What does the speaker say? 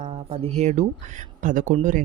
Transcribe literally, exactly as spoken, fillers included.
పదిహేడు పదకొండు.